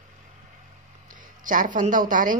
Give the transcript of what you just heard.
4 फंदा उतारेंगे।